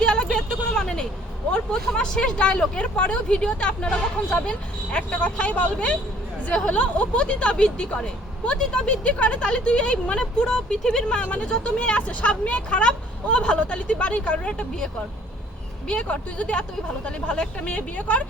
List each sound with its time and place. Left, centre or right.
0.0 s vehicle: centre
1.5 s speech: centre
15.9 s speech: centre